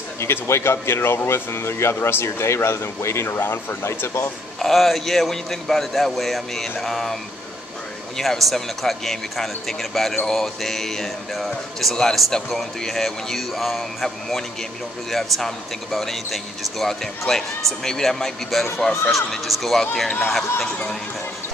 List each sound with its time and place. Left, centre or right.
0.2 s speech: left
3.3 s speech: left
4.6 s speech: centre
8.2 s speech: centre